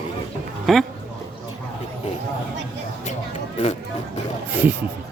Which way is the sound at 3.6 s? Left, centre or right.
Left.